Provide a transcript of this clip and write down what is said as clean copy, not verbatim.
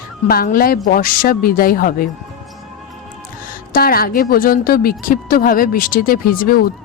বাংলায় বর্ষা বিদায় হবে। তার আগে পর্যন্ত বিক্ষিপ্তভাবে বৃষ্টিতে ভিজবে।